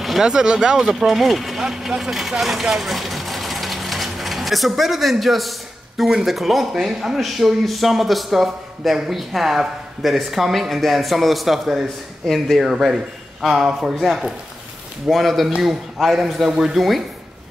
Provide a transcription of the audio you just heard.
That was a pro move. That's an Italian guy right there. So better than just doing the cologne thing, I'm going to show you some of the stuff that we have that is coming, and then some of the stuff that is in there already. For example, one of the new items that we're doing.